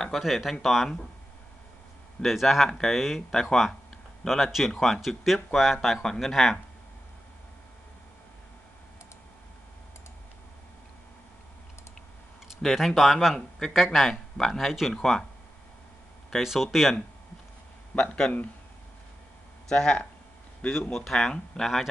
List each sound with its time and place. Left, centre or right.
0.2 s speech: centre
2.2 s speech: centre
3.2 s speech: centre
12.6 s speech: centre
15.0 s speech: centre
16.4 s speech: centre
17.9 s speech: centre
19.7 s speech: centre
21.0 s speech: centre